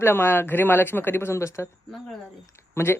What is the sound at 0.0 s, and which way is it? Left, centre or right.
A woman's voice, centre.